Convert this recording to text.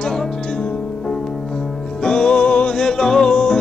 Talk to. Hello, hello.